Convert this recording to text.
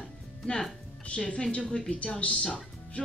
那水分就会比较少。肉。